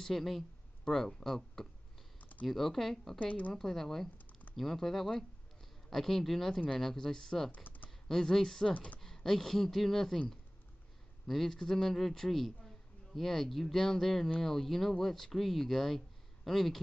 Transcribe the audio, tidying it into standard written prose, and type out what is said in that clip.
Hit me? Bro. Oh, you, okay, you want to play that way? You want to play that way? I can't do nothing right now because I suck. I suck. I can't do nothing. Maybe it's because I'm under a tree. Yeah, you down there now. You know what? Screw you, guy. I don't even care.